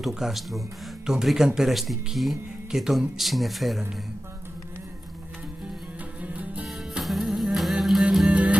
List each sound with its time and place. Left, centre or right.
0.0 s speech: centre
6.2 s music: right
6.6 s music: centre
8.3 s music: centre